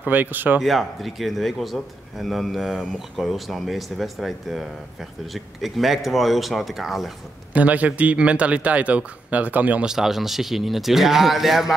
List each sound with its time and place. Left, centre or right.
0.0 s speech: right
0.6 s speech: centre
7.5 s a man's voice: centre
9.8 s speech: centre